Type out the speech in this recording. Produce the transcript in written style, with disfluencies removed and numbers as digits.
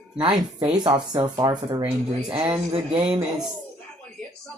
9 face-offs so far for the Rangers, and the game is...